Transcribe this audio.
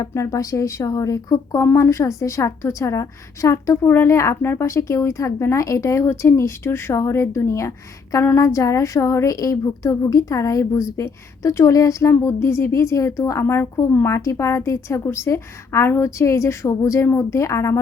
আপনার পাশে এই শহরে খুব কম মানুষ আছে স্বার্থ ছাড়া। স্বার্থ পুরালে আপনার পাশে কেউই থাকবে না। এটাই হচ্ছে নিষ্ঠুর শহরের দুনিয়া। কেননা যারা শহরে এই ভুক্তভোগী তারাই বুঝবে। তো চলে আসলাম বুদ্ধিজীবী, যেহেতু আমার খুব মাটি পাড়াতে ইচ্ছা করছে। আর হচ্ছে এই যে সবুজের মধ্যে আর আমার।